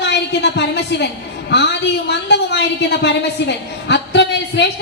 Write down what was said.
ആയിരിക്കുന്ന പരമശിവൻ, ആദിയും അന്തവുമായിരിക്കുന്ന പരമശിവൻ, അത്രമേൽ ശ്രേഷ്ഠ.